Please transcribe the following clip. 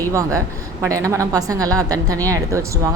செய்வாங்க. பட் என்ன பண்ண, பசங்கள்லாம் தனித்தனியாக எடுத்து வச்சுருவாங்க.